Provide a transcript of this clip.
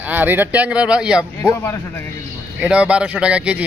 আর এটা ট্যাংরার ইয়া, এটাও 1200 টাকা কেজি।